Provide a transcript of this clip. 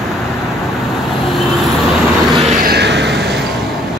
(no speech)